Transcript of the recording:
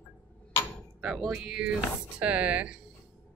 that we'll use to